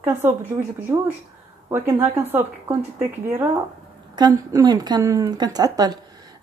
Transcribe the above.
كنصاوب باللول باللول، ولكن نهار كنصاوب quantité كبيرة كان المهم كنتعطل.